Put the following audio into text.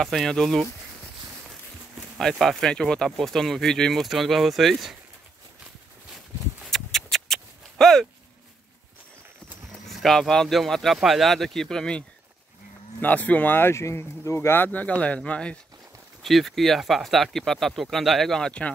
Castanha do Lu. Mais pra frente eu vou estar postando um vídeo aí mostrando pra vocês. Hey! Esse cavalo deu uma atrapalhada aqui pra mim nas filmagens do gado, né, galera? Mas tive que afastar aqui pra estar tocando a égua. Ela tinha